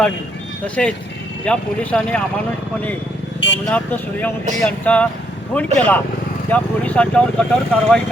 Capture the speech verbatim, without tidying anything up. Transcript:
तसेच ज्या पोलिसांनी अमानुषपणे सोमनाथ सूर्यवंशी यांचा खून केला, त्या पोलिसांच्यावर कठोर कारवाई.